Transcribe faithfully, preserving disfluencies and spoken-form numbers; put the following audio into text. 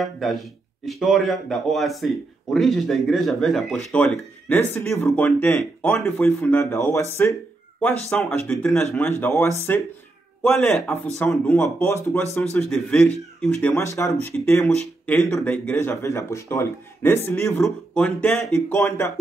Das História da O A C, Origens da Igreja Velha Apostólica. Nesse livro contém onde foi fundada a O A C, quais são as doutrinas mães da O A C, qual é a função de um apóstolo, quais são os seus deveres e os demais cargos que temos dentro da Igreja Velha Apostólica. Nesse livro contém e conta